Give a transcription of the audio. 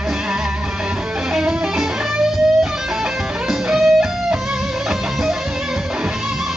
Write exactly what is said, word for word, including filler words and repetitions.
(no speech)